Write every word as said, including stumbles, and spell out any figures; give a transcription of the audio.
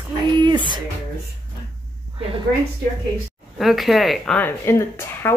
Please. Stairs. Yeah, the grand staircase. Okay, I'm in the tower.